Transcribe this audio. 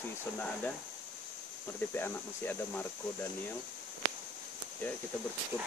So nda ada, mar depe anak masih ada, Marco Daniel. Ya, kita bersyukur.